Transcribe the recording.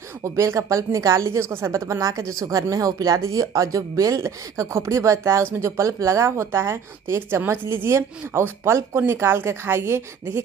वो बेल का पल्प निकाल लीजिए, उसको शरबत बना के जिसको घर में है वो पिला दीजिए। और जो बेल का खोपड़ी बचता है उसमें जो पल्प लगा होता है तो एक चम्मच लीजिए और उस पल्प को निकाल के खाइए। देखिए।